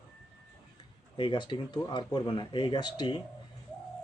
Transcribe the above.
এই গাছটি কিন্তু আর পড়বে না। এই গাছটি।